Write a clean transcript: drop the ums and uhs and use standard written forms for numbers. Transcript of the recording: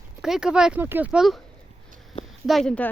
Okej, kawałek Nokii odpadł. Daj ten telefon.